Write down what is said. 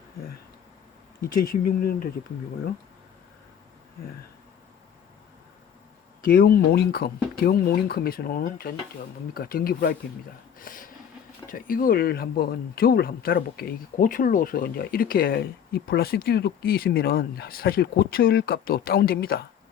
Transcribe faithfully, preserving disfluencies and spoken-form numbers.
예. 이천십육 년도 제품이고요. 예. 대웅 모닝컴, 대웅 모닝컴에서 나오는 전, 저 뭡니까, 전기 프라이팬입니다. 자, 이걸 한번 저울을 한번 달아볼게요. 이게 고철로서 이제 이렇게 이 플라스틱도 끼 있으면은 사실 고철 값도 다운됩니다.